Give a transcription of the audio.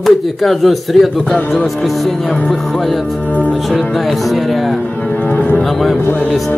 Событий. Каждую среду, каждое воскресенье выходит очередная серия на моем плейлисте.